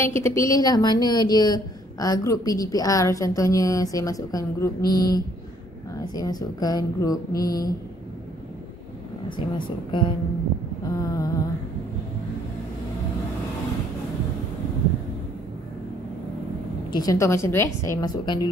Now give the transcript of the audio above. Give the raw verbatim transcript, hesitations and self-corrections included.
Kita pilihlah mana dia uh, group P D P R. Contohnya saya masukkan group ni, uh, saya masukkan group ni, uh, saya masukkan uh, okay, contoh macam tu eh. Saya masukkan dulu.